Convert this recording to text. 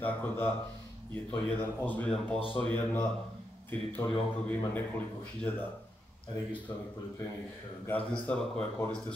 Tako da je to jedan ozbiljan posao, jer na teritoriji okruga ima nekoliko hiljada registrovanih poljoprivrednih gazdinstava koja koriste.